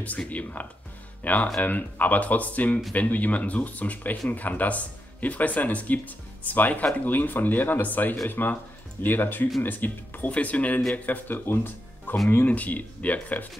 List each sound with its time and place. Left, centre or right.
0.3 s speech: left
12.4 s speech: left